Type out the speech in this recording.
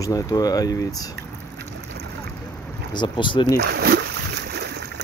Možná je to aj víc. Za poslední.